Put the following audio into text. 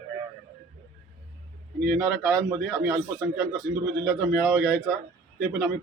आणि येणाऱ्या काळांमध्ये आम्ही अल्पसंख्याक सिंधुदुर्ग जिल्ह्याचा मेळावा घ्यायचा, ते पण आम्ही.